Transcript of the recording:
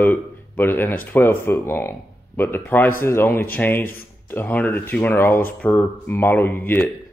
Boat, and it's 12 foot long. But the prices only change $100 to $200 per model you get.